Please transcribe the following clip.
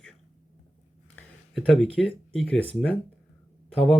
Ve tabii ki ilk resimden tavan.